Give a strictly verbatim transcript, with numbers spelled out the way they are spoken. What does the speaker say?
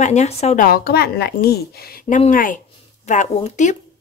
Bạn nhé. Sau đó các bạn lại nghỉ năm ngày và uống tiếp.